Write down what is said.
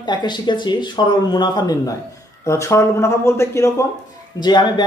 একে শিখেছি সরল মুনাফা নির্ণয়। অর্থাৎ সরল মুনাফা বলতে কিরকম, যে আমি